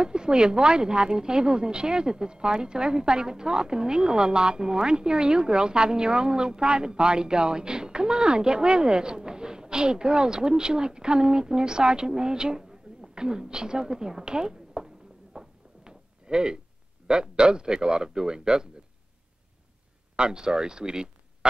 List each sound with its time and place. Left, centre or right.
0.0 s speech: right
15.3 s a sound: centre
17.1 s speech: right
20.2 s speech: centre